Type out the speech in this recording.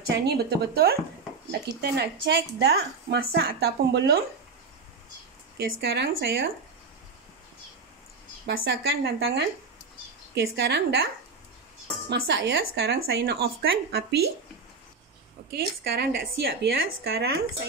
Macam ni betul-betul. Dan kita nak check dah masak ataupun belum. Okey, sekarang saya basahkan tangan. Okey, sekarang dah masak ya. Sekarang saya nak offkan api. Okey, sekarang dah siap ya. Sekarang saya